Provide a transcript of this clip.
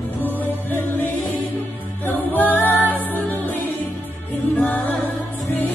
Who would believe the words would believe in my dream?